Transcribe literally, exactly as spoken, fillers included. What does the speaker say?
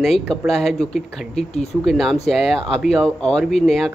नई कपड़ा है जो कि खड्डी टिशू के नाम से आया। अभी और भी नया।